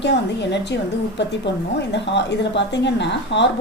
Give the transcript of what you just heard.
வந்து எனர்ஜி வந்து உற்பத்தி பண்ணும். இதில் பார்த்தீங்கன்னா.